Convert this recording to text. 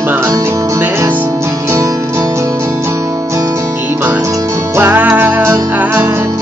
Minor, make a mess of me. E minor, wild-eyed.